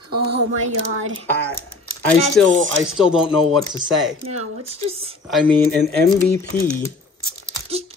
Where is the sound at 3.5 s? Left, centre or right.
Centre.